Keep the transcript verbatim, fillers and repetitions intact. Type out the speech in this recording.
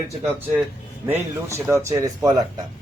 যেটা হচ্ছে main look, সেটা হচ্ছে স্পয়লারটা।